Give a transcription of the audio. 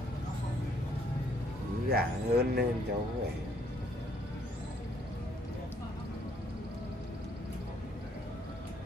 Rẻ hơn nên cháu phải.